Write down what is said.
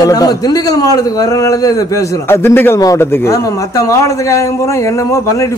நம்ம திண்டுக்கல் மாவட்டத்துக்கு வர்றதுனால தான் இதை பேசுறோம். திண்டுக்கல் மாவட்டத்துக்கு. ஆமா, மற்ற மாவட்டத்துக்காக போறோம் என்னமோ பண்ணிட்டு.